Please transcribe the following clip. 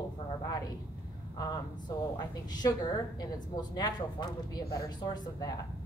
For our body. So I think sugar in its most natural form would be a better source of that.